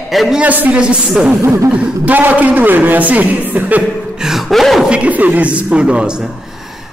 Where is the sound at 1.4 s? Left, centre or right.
Right.